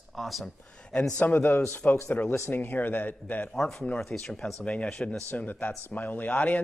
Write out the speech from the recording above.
Awesome. And some of those folks that are listening here that aren't from northeastern Pennsylvania, I shouldn't assume that that's my only audience.